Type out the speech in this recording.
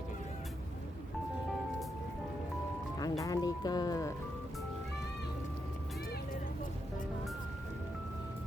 ทางด้านนี้ก็